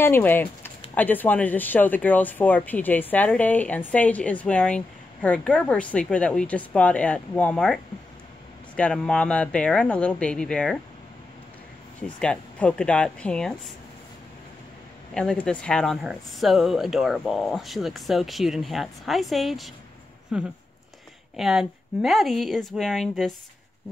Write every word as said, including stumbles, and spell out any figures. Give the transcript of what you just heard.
Anyway, I just wanted to show the girls for P J Saturday, and Sage is wearing her Gerber sleeper that we just bought at Walmart. She's got a mama bear and a little baby bear. She's got polka dot pants. And look at this hat on her. It's so adorable. She looks so cute in hats. Hi, Sage. And Maddie is wearing this